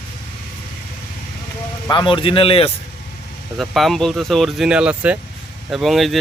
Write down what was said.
পাম অরিজিনালই আছে। আচ্ছা, পাম্প বলতেছে অরিজিনাল আছে। এবং এই যে।